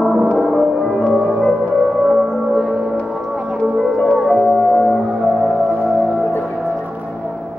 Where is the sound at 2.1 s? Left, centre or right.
Centre.